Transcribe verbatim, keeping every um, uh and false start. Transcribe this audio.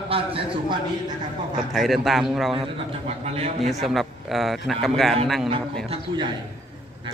บ้านแสนสุขบ้านนี้นะครับก็ รถไถเดินตามของเรานะครับ ระดับจังหวัดมาแล้ว นี่สำหรับเอ่อคณะกรรมการนั่งนะครับเนี่ยครับ ท่านผู้ใหญ่